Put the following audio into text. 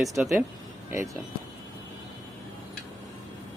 পেজটাতে। এই যে।